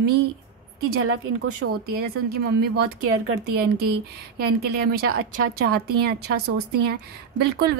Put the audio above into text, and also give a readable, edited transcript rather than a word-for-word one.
की झलक इनको शो होती है। जैसे उनकी मम्मी बहुत केयर करती है इनकी, या इनके लिए हमेशा अच्छा चाहती हैं, अच्छा सोचती हैं, बिल्कुल।